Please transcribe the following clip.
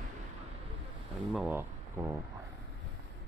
今はこの。